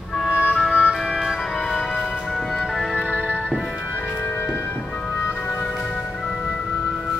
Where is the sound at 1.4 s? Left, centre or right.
Centre.